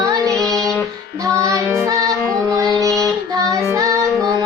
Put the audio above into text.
নি, ধা সা কোমল নি, ধা সা।